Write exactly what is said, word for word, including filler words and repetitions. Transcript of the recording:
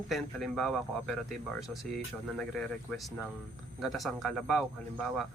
Intent, halimbawa, cooperative or association na nagre-request ng gatasang kalabaw, halimbawa.